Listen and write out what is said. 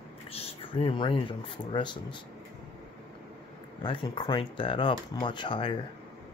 Extreme range on fluorescence. And I can crank that up much higher.